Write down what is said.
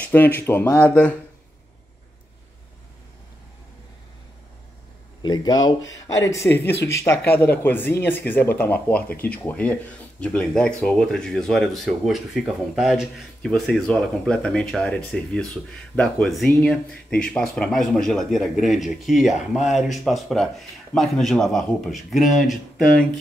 Bastante tomada. Legal. Área de serviço destacada da cozinha. Se quiser botar uma porta aqui de correr, de Blendex ou outra divisória do seu gosto, fica à vontade, que você isola completamente a área de serviço da cozinha. Tem espaço para mais uma geladeira grande aqui, armário, espaço para máquina de lavar roupas grande, tanque.